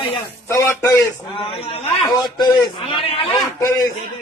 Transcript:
28.25, 28.25, 28.